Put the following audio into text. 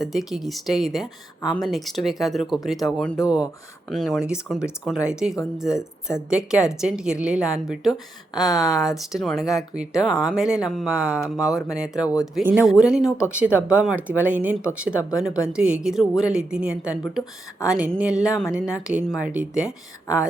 ಸದ್ಯಕ್ಕೆ ಈಗ ಇಷ್ಟೇ ಇದೆ. ಆಮೇಲೆ ನೆಕ್ಸ್ಟ್ ಬೇಕಾದರೂ ಕೊಬ್ಬರಿ ತೊಗೊಂಡು ಒಣಗಿಸ್ಕೊಂಡು ಬಿಡಿಸ್ಕೊಂಡ್ರಾಯ್ತು. ಈಗ ಒಂದು ಸದ್ಯಕ್ಕೆ ಅರ್ಜೆಂಟ್ಗೆ ಇರಲಿಲ್ಲ ಅಂದ್ಬಿಟ್ಟು ಅಷ್ಟನ್ನು ಒಣಗಾಕ್ಬಿಟ್ಟು ಆಮೇಲೆ ನಮ್ಮ ಮಾವರ ಮನೆ ಹತ್ರ ಹೋದ್ವಿ. ಇನ್ನು ಊರಲ್ಲಿ ನಾವು ಪಕ್ಷದ ಹಬ್ಬ ಮಾಡ್ತೀವಲ್ಲ, ಇನ್ನೇನು ಪಕ್ಷದ ಹಬ್ಬನೂ ಬಂತು, ಹೇಗಿದ್ರು ಊರಲ್ಲಿ ಇದ್ದೀನಿ ಅಂತ ಅಂದ್ಬಿಟ್ಟು ನಿನ್ನೆಲ್ಲ ಮನೆನ ಕ್ಲೀನ್ ಮಾಡಿದ್ದೆ.